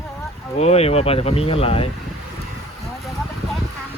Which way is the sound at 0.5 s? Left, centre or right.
Left.